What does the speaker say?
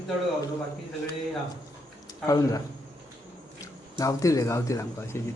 चड गावलो, बाकी सगळे ह्या. काडून जा. गावतील रे, गावतील आमकां अशें.